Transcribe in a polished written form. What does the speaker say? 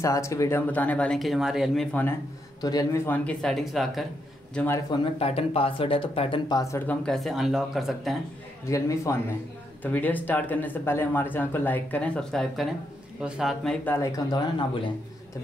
आज के वीडियो में बताने वाले हैं कि जो हमारा Realme phone है, तो Realme phone की सेटिंग्स में आकर जो हमारे फ़ोन में पैटर्न पासवर्ड है, तो पैटर्न पासवर्ड को हम कैसे अनलॉक कर सकते हैं Realme phone में। तो वीडियो स्टार्ट करने से पहले हमारे चैनल को लाइक करें, सब्सक्राइब करें और साथ में ही बेल आइकन दबाना ना भूलें। तो।